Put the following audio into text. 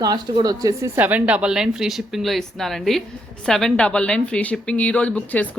Cost కూడా వచ్చేసి 799 free షిప్పింగ్లో ఇస్తున్నానండి. 799 free shipping. ఈ రోజు బుక్ చేసుకు.